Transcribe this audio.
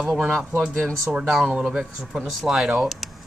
We're not plugged in, so we're down a little bit because we're putting a slide out.